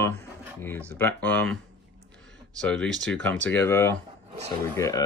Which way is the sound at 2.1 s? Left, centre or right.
Centre.